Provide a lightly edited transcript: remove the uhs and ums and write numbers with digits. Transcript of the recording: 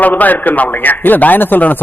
அளவு தான் இருக்குன்னாப்லைங்க. இல்ல, நான் என்ன சொல்றேன்னு.